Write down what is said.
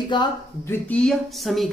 का द्वितीय समीकरण।